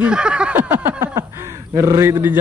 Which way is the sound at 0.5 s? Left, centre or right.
Right.